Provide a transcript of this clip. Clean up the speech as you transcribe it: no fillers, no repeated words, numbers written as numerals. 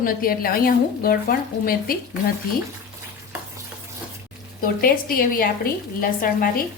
નથી, એટલે અહીંયા હું ગળપણ ઉમેરતી નથી. તો ટેસ્ટી એવી આપણી લસણવાળી.